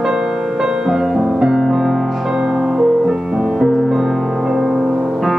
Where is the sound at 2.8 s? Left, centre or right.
Centre.